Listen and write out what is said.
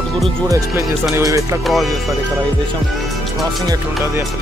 గురించి కూడా ఎక్స్ప్లెయిన్ చేస్తాను. ఇవి ఎట్లా క్రాస్ చేస్తారు ఇక్కడ, ఈ దేశం క్రాసింగ్ ఎట్లుంటుంది అసలు.